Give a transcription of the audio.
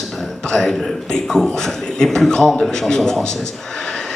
Brel, Bécaud, enfin les plus grands de la chanson française.